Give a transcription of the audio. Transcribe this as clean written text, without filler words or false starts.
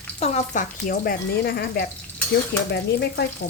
ต้องเอาฝักเขียวแบบนี้นะคะ แบบเขียวๆแบบนี้ไม่ค่อยขม